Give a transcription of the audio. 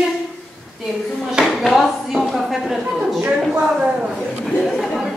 Temos umas filhoses e um café para todos.